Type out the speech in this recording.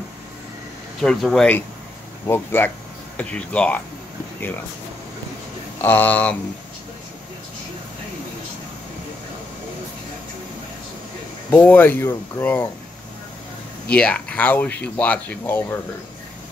Turns away, looks back, and she's gone, you know. Boy, you have grown. Yeah, how is she watching over her?